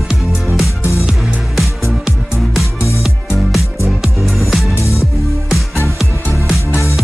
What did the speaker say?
(no speech)